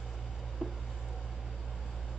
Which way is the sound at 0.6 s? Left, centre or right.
Centre.